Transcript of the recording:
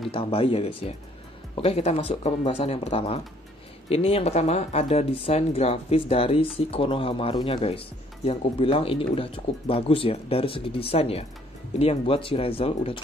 Ditambahi ya guys ya. Oke, kita masuk ke pembahasan yang pertama. Ini yang pertama ada desain grafis dari si Konohamaru-nya guys. Yang ku bilang ini udah cukup bagus ya dari segi desain ya. Ini yang buat si Raizel udah cukup.